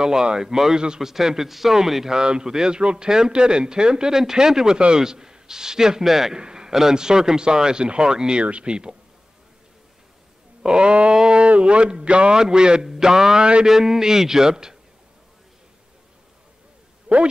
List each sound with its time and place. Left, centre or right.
0.0 s a man's voice: centre
6.3 s a man's voice: centre
10.6 s a man's voice: right
11.4 s a man's voice: right; by 14.8 s centre
17.1 s speech: right